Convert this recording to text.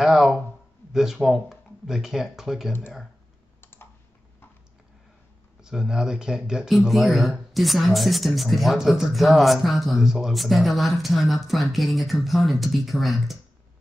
Now this won't, they can't click in there. So now they can't get to the In theory, layer. Design systems could help overcome this problem. Spend a lot of time up front getting a component to be correct.